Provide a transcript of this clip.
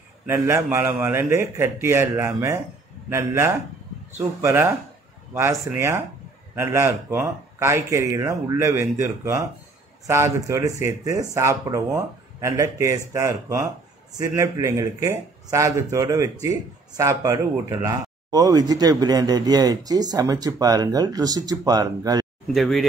நல்லா மலை மலண்டு கட்டியாக இல்லாமல் நல்லா சூப்பராக வாசனையாக நல்லா இருக்கும். காய்கறிகள்லாம் உள்ளே வெந்திருக்கும். சாதத்தோடு சேர்த்து சாப்பிடவும் நல்லா டேஸ்ட்டாக இருக்கும். சின்ன பிள்ளைங்களுக்கு சாதத்தோடு வச்சு சாப்பாடு ஊட்டலாம். இப்போது வெஜிடபிள் பிரியாணி ரெடி ஆயிடுச்சு. சமைச்சு பாருங்கள், ருசித்து பாருங்கள். இந்த வீடியோ.